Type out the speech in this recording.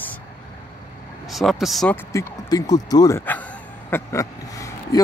Sou uma pessoa que tem cultura. E